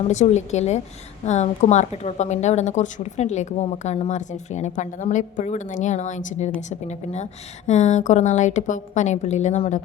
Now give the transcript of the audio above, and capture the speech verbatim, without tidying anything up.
നമ്മുടെ ചുള്ളിക്കൽ കുമാർ പെട്രോൾ പമ്പിന്റെ അവിടെ നിന്ന് കുറച്ചുകൂടി ഫ്രണ്ടിലേക്ക് പോകുമ്പോൾ കാണുന്ന മാർജിൻ ഫ്രീ ആണ്. പണ്ട് നമ്മളെപ്പോഴും ഇവിടെ തന്നെയാണ് വാങ്ങിച്ചിട്ടിരുന്നത്. പിന്നെ പിന്നെ കുറേ നാളായിട്ട് ഇപ്പോൾ പനയപ്പള്ളിയിൽ നമ്മുടെ.